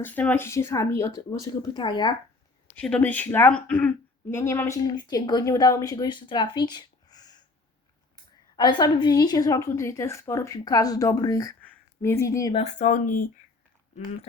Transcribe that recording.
Zastanawiajcie się sami od waszego pytania. Się domyślam. Ja nie mam Zielińskiego, nie udało mi się go jeszcze trafić. Ale sami widzicie, że mam tutaj też sporo piłkarzy dobrych, między innymi Bastoni.